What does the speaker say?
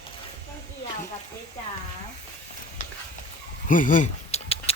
ช่างเอี่ยวกับเจ๊จ๋า เฮ้ยเฮ้ย